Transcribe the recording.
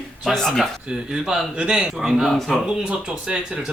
맞습니다. 아까 그 일반 은행 쪽이나 관공서. 관공서 쪽 사이트를.